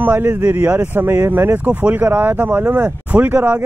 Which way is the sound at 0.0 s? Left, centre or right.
Right.